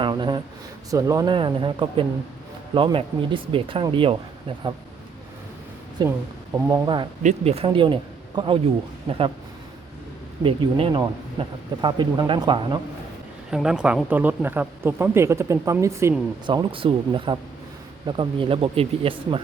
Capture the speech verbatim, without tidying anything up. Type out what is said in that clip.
นะฮะส่วนล้อหน้านะฮะก็เป็นล้อแม็กมีดิสเบรกข้างเดียวนะครับ ซึ่งผมมองว่าดิสเบรกข้างเดียวเนี่ยก็เอาอยู่นะครับ เบรกอยู่แน่นอนนะครับจะพาไปดูทางด้านขวาเนาะ ทางด้านขวาของตัวรถนะครับ ตัวปั๊มเบรกก็จะเป็นปั๊มนิสซินสองลูกสูบนะครับ แล้วก็มีระบบ ABS มา